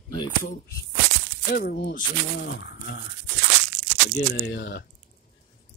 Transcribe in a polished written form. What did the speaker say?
Hey folks, every once in a while I get a